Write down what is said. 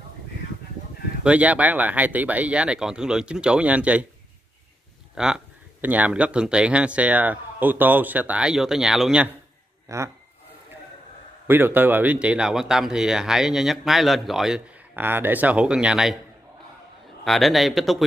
Với giá bán là 2,7 tỷ, giá này còn thương lượng chính chủ nha anh chị. Đó, cái nhà mình rất thuận tiện ha, xe ô tô, xe tải vô tới nhà luôn nha. Đó. Quý đầu tư và quý anh chị nào quan tâm thì hãy nhấc máy lên gọi để sở hữu căn nhà này. Đến đây kết thúc.